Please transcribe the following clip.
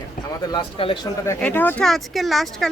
আমাদের লাস্ট কালেকশনটা দেখাই। এটা হচ্ছে আজকের লাস্ট।